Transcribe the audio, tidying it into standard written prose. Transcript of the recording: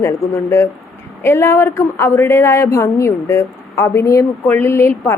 നൽകുന്നുണ്ട്. എല്ലാവർക്കും അവരുടേതായ ഭംഗിയുണ്ട്. അഭിനയം കൊള്ളില്ലേൽ.